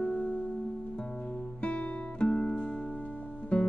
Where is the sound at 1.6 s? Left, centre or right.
Left.